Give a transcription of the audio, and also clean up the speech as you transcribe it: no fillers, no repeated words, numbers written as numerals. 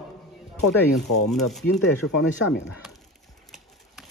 套袋樱桃，我们的冰袋是放在下面的。